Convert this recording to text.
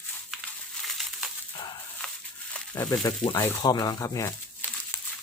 ได้เป็นตระกูลไอคอมแล้วมั้งครับเนี่ย